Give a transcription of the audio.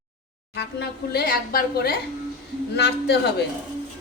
ঢাকনা খুলে একবার করে নাড়তে হবে।